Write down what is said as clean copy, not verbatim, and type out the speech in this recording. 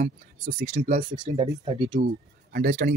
So 16 plus 16, that is 32. Understanding?